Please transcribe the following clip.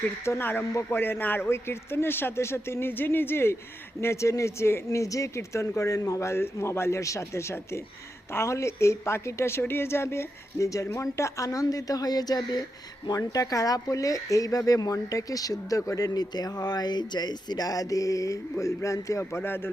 কীর্তন আরম্ভ করেন, আর ওই কীর্তনের সাথে সাথে নিজে নিজেই নেচে নেচে নিজে কীর্তন করেন মোবাইলের সাথে সাথে। তাহলে এই পাখিটা সরিয়ে যাবে, নিজের মনটা আনন্দিত হয়ে যাবে। মনটা খারাপ হলে এইভাবে মনটাকে শুদ্ধ করে নিতে হয়। জয় শ্রী রাধে। ভুলভ্রান্তি অপরাধ।